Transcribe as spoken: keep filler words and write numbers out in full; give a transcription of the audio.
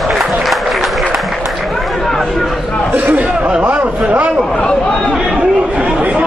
Ajmo, ajmo, ajmo!